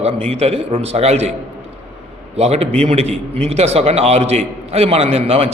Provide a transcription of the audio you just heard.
మిగతాది 2 సగాలు చేయి, ఒకటి భీముడికి, మిగతా సగాన్ని 6 చేయి, అది మనం తిందామని.